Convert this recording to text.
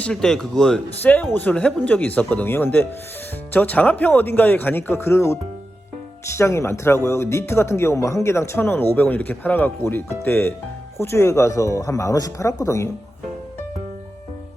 있을 때 그걸 새 옷을 해본 적이 있었거든요. 근데 저 장안평 어딘가에 가니까 그런 옷 시장이 많더라고요. 니트 같은 경우 뭐 한 개당 1,000원, 500원 이렇게 팔아갖고 우리 그때 호주에 가서 한 10,000원씩 팔았거든요.